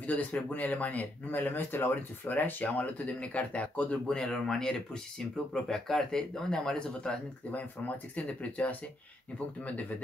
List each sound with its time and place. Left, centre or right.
0.0 s speech: left
4.1 s speech: centre
7.0 s speech: left